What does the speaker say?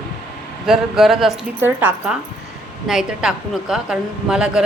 जर गरज असली तर टाका, नाहीतर टाकू नका, कारण मला गरज.